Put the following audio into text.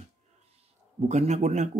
Bukan nakut-nakutin.